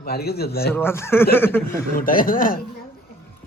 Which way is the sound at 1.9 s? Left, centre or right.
Left.